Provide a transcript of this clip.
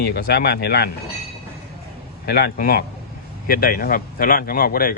นี่ก็สามารถให้ร้านข้างนอกเฮ็ดได้นะครับ ถ้าร้านข้างนอกบ่ได้